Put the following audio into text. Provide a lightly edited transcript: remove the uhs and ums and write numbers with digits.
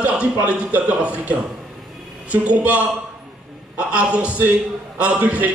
Interdit par les dictateurs africains. Ce combat a avancé à un degré.